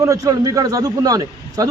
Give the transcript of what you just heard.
వచ్చిన వాళ్ళు మీ కాడ చదువుకుందామని.